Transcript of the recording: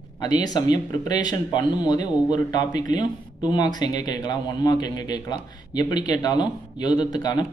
அதே சமயம் ப்ரிப்பரேஷன் பண்ணும்போதே ஒவ்வொரு டாப்பிக்லேயும் 2 மார்க்ஸ் எங்கே கேட்கலாம், 1 மார்க் எங்கே கேட்கலாம், எப்படி கேட்டாலும் எழுதுறதுக்கான.